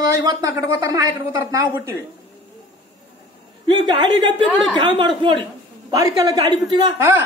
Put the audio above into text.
ಇವತ್ ನಾ ಕಟ್ಕೋತಾರ, ನಾಳೆ ಕಟ್ಕೋತಾರ, ನಾವು ಬಿಟ್ಟಿವಿ. ಈ ಗಾಡಿ ಗಪ್ಪಿ ಬಿಡು, ಹ್ಯಾಂಗ ಮಾಡಕ್ ನೋಡಿ, ಬಾರಿಕೆಲ್ಲ ಗಾಡಿ ಬಿಟ್ಟಿಲ್ಲ.